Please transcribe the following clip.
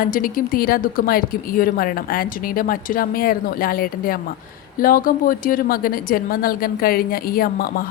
ആന്റണിക്കും തീരാ ദുഃഖമായിരിക്കും ഈ ഒരു മരണം. ആന്റണിയുടെ മറ്റൊരു അമ്മയായിരുന്നു ലാലേട്ടന്റെ അമ്മ. ലോകം പോറ്റിയൊരു മകന് ജന്മം നൽകാൻ കഴിഞ്ഞ ഈ അമ്മ.